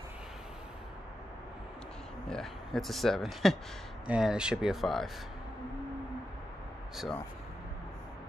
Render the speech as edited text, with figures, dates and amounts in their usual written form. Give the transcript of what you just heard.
Yeah, it's a 7, and it should be a 5. So.